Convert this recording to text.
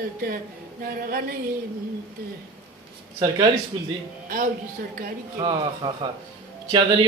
نارغه نه. سرکاري سکول دی؟ او جی، سرکاري کې. ها ها ها، چا د.